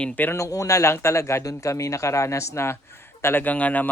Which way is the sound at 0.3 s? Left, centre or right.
Left.